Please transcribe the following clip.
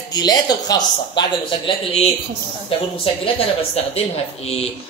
المسجلات الخاصة، بعد المسجلات الايه؟ طب المسجلات أنا بستخدمها في إيه؟